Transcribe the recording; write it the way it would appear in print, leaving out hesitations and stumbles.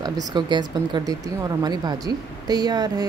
अब इसको गैस बंद कर देती हूँ और हमारी भाजी तैयार है।